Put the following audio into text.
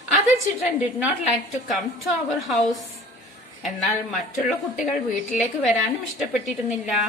Other children did not like to come to our house. എന്നാൽ മറ്റുള്ള കുട്ടികൾ വീട്ടിലേക്ക് വരാനും ഇഷ്ടപ്പെട്ടിരുന്നില്ല.